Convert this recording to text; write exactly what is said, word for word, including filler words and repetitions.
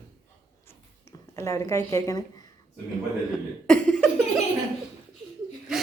എല്ലാവരും കഴിക്കാണ്.